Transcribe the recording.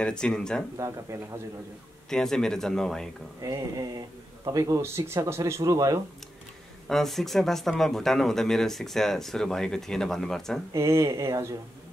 चिनिन्छ। दागापेला, हजुर हजुर। त्यहाँ चाहिँ मेरो जन्म भएको। ए ए तपाईँको शिक्षा कसरी सुरु भयो? शिक्षा वास्तवमा भुटानमा हुँदा मेरो शिक्षा सुरु भएको थिएन भन्नुपर्छ। ए ए हजुर।